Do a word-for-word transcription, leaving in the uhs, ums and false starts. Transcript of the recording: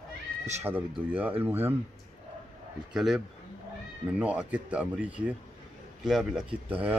فيش حدا بده اياه. المهم الكلب من نوع اكيتا أمريكي، كلاب الاكيتا هاي.